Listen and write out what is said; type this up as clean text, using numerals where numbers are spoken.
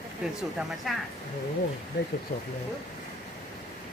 คืนสู่ธรรมชาติ โอ้โหได้สดๆเลย